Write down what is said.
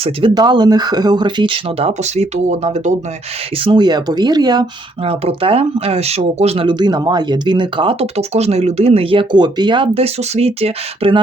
Віддалених географічно, да, по світу одна від одної, існує повір'я про те, що кожна людина має двійника, тобто в кожної людини є копія десь у світі, принаймні.